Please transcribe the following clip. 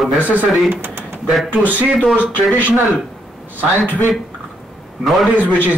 Necessary that to see those traditional scientific knowledge which is